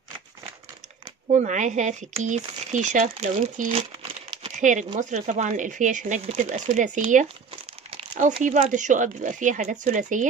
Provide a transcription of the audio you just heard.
ومعاها في كيس فيشة. لو انتي خارج مصر طبعا الفيش هناك بتبقى ثلاثية، أو في بعض الشقق بيبقى فيها حاجات ثلاثية.